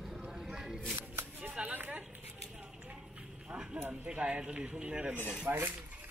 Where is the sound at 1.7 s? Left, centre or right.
Right.